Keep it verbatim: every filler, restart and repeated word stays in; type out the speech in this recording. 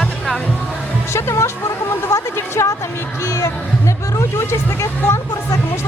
Правильно. Що ти можеш порекомендувати дівчатам, які не беруть участь в таких конкурсах, можливо,